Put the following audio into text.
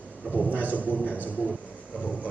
กระผมนายสมบูรณ์แผนสมบูรณ์กระผมขอ